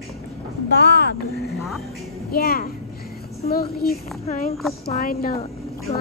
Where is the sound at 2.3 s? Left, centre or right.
Left.